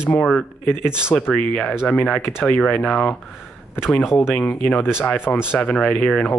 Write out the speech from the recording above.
It's slippery, you guys. I mean, I could tell you right now, between holding, you know, this iPhone 7 right here and holding